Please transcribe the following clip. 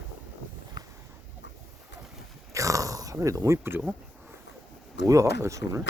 하늘이 너무 이쁘죠? 뭐야, 날씨 오늘?